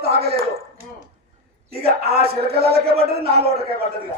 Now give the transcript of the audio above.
తాగలేదు. ఇక ఆ చిలకలకే పడ్డది, నా లోటకే పడ్డది.